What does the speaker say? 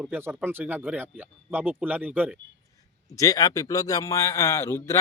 રૂપિયા સરપંચશ્રીના ઘરે આપ્યા, બાબુ ફુલાની ઘરે. જે આ પીપલોદ ગામમાં રુદ્રા.